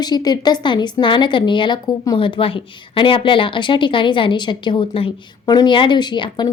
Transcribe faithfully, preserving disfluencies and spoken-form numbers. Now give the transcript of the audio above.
दिवशी तीर्थस्थानी स्नान करणे याला खूप महत्त्व आहे आणि आपल्याला अशा ठिकाणी जाणे शक्य होत नाही, म्हणून या दिवशी आपण.